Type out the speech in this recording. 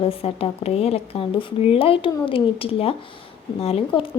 ഡ്രസ്സാട്ടാ. കുറേ അലക്കാണ്ട് ഫുള്ളായിട്ടൊന്നും ഒതുങ്ങിയിട്ടില്ല, എന്നാലും കുറച്ച്.